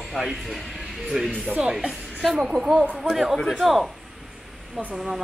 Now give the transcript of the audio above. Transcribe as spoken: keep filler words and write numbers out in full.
它一直对你的そう。 face。しかもここここで置くと、もうそのまま。